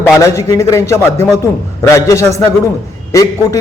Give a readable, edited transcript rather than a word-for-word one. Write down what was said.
बालाजी किणीकर यांच्या माध्यमातून राज्य शासनाकडून 1 कोटी.